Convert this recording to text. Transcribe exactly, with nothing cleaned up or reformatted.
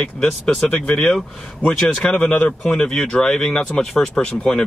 This specific video, which is kind of another point of view driving, not so much first person point of